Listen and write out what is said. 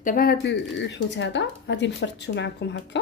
دابا هاد الحوت هذا غادي نفرتو معكم هكا.